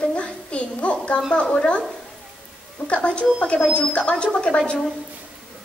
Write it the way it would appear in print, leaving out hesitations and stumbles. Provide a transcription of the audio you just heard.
Tengah tengok gambar orang buka baju, pakai baju, buka baju, pakai baju.